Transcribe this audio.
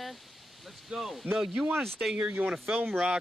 Let's go. No, you want to stay here. You want to film rocks.